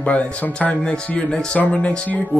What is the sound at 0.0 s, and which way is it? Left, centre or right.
Speech, centre.